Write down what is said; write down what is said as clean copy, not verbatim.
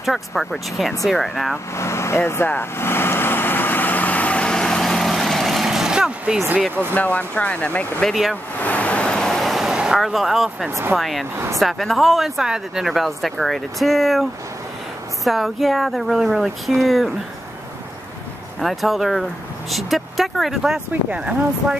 Trucks parked, which you can't see right now, is don't these vehicles know I'm trying to make a video? Our little elephants playing stuff. And the whole inside of the Dinnerbell's decorated too. So yeah, they're really, really cute. And I told her she decorated last weekend, and I was like,